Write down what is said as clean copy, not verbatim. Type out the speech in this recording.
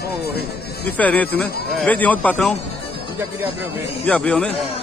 Diferente, né? É. Veio de onde, patrão? De aqui de Abreu mesmo. De Abreu, né? É.